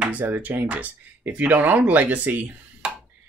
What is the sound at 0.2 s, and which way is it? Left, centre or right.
Speech, right.